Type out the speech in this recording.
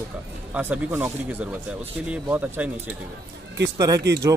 का आज सभी को नौकरी की ज़रूरत है, उसके लिए बहुत अच्छा इनिशिएटिव है। किस तरह की जॉब?